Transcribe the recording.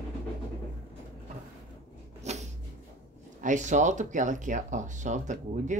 Aí solta, porque ela quer, ó, solta a agulha.